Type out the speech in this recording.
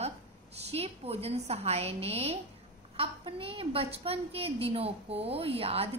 शिव पूजन सहाय ने अपने बचपन के दिनों को याद।